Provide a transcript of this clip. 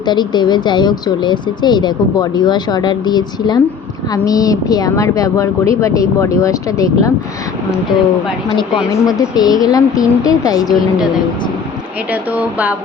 তারিখ দেবে, যাই হোক চলে এসেছে। এই দেখো body wash order দিয়েছিলাম। আমি ফিয়ামার ব্যবহার করি, বাট এই বডি ওয়াশটা দেখলাম তো মানে কমের মধ্যে পেয়ে গেলাম তিনটে, তাই জন্য নিয়ে নিয়েছি। এটা তো বাবু।